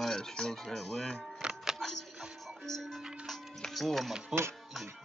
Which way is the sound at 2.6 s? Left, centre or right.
Centre.